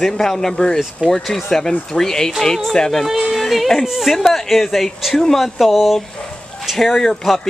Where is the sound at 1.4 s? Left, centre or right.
Centre.